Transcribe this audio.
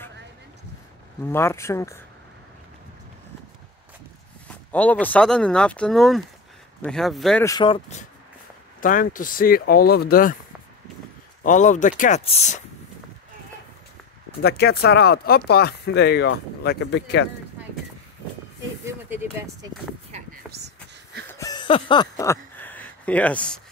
Marching. All of a sudden in the afternoon, we have very short time to see all of the cats. The cats are out. Opa, there you go, like a big cat. They do what they do best, taking cat naps. Yes.